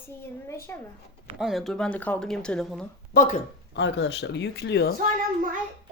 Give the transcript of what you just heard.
25'e mi? Aynen, dur ben de kaldırayım telefonu. Bakın arkadaşlar, yüklüyor. Sonra my.